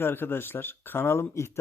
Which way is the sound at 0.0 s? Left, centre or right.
Left.